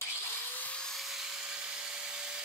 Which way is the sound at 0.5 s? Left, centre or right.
Left.